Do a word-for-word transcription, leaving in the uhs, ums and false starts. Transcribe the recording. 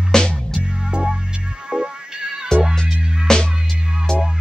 (no speech)